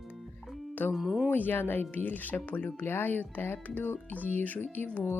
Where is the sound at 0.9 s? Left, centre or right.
Centre.